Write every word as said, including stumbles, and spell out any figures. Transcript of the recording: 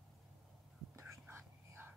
There's none here.